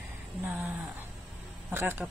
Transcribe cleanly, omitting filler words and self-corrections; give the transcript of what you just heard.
Na.